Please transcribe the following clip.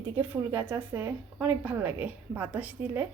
এদিকে ফুল গাছ আছে, অনেক ভালো লাগে বাতাস দিলে।